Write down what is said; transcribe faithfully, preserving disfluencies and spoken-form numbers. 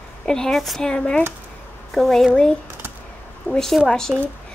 Enhanced Hammer, Glalie, Wishiwashi.